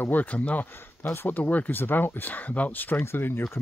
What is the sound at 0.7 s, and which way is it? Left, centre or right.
Speech, left.